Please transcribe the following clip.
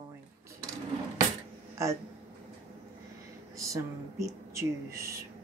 Going to add some beet juice.